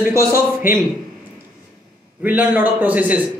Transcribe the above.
Because of him, we learned a lot of processes.